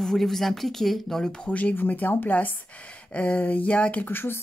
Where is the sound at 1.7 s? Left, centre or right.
Left.